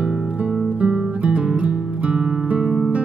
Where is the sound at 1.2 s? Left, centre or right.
Right.